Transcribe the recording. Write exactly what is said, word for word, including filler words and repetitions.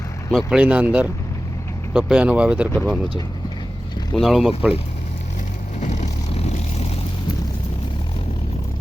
મગફળીના અંદર પપૈયાનું વાવેતર કરવાનું છે, ઉનાળુ મગફળી.